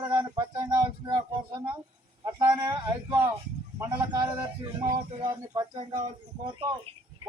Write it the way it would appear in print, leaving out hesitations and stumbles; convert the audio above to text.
గారిని పరిచయం కావాల్సిందిగా కోరుతున్నాం. అట్లానే ఐద్వా మండల కార్యదర్శి ఉమావతి గారిని పరిచయం కావాల్సింది కోరుతూ.